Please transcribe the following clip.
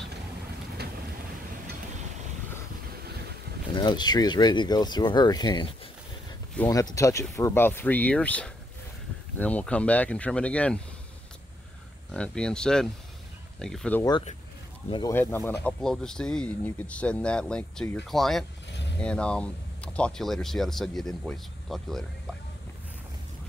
And now this tree is ready to go through a hurricane. You won't have to touch it for about 3 years. And then we'll come back and trim it again. That being said, thank you for the work. I'm going to go ahead and I'm going to upload this to you, and you can send that link to your client. And I'll talk to you later, see how to send you an invoice. Talk to you later. Bye.